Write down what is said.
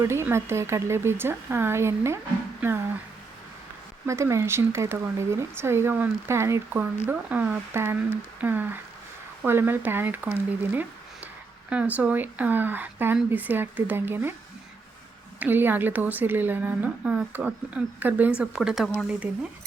ಪುಡಿ ಮತ್ತು ಕಡಲೆ ಬೀಜ, ಎಣ್ಣೆ ಮತ್ತು ಮೆಣಸಿನ್ಕಾಯಿ ತೊಗೊಂಡಿದ್ದೀನಿ. ಸೊ ಈಗ ಒಂದು ಪ್ಯಾನ್ ಇಟ್ಕೊಂಡು, ಒಲೆ ಮೇಲೆ ಪ್ಯಾನ್ ಇಟ್ಕೊಂಡಿದ್ದೀನಿ. ಸೊ ಪ್ಯಾನ್ ಬಿಸಿ ಆಗ್ತಿದ್ದಂಗೆ ಇಲ್ಲಿ ಆಗಲೇ ತೋರಿಸಿರ್ಲಿಲ್ಲ ನಾನು, ಕರ್ಬೇವಿನ ಸೊಪ್ಪು ಕೂಡ ತೊಗೊಂಡಿದ್ದೀನಿ.